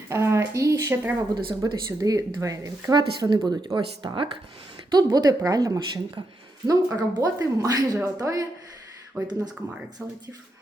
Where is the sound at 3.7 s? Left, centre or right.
Right.